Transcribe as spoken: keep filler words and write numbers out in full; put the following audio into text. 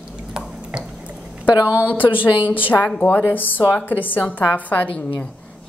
Pronto, gente, agora é só acrescentar a farinha.